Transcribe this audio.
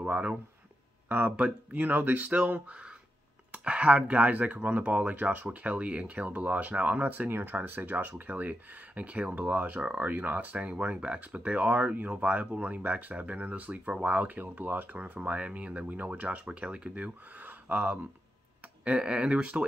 Colorado. But, you know, they still had guys that could run the ball like Joshua Kelley and Kalen Ballage. Now, I'm not sitting here and trying to say Joshua Kelley and Kalen Ballage are you know, outstanding running backs, but they are, you know, viable running backs that have been in this league for a while. Kalen Ballage coming from Miami, and then we know what Joshua Kelley could do. And they were still